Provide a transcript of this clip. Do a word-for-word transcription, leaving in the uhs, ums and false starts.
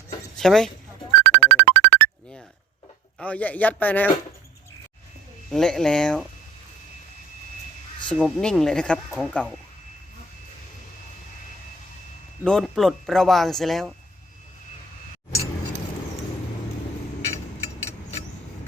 ใช่ไหม เออ เนี่ย เอายัดไปนะ เละแล้ว สงบนิ่งเลยนะครับของเก่า โดนปลดประวางเสียแล้ว